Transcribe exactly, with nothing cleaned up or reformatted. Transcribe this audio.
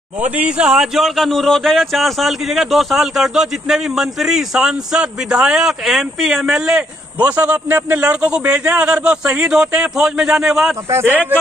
मोदी से हाथ जोड़ कर अनुरोध है, चार साल की जगह दो साल कर दो। जितने भी मंत्री, सांसद, विधायक, M P, M L A, वो सब अपने अपने लड़कों को भेजें। अगर वो शहीद होते हैं फौज में जाने के बाद एक।